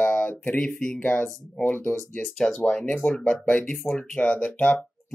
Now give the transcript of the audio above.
Three fingers, all those gestures were enabled, but by default the tap